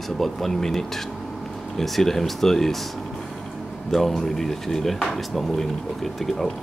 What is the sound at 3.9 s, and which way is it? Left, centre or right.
Speech, centre.